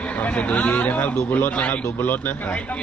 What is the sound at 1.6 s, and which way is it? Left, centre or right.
Speech, left.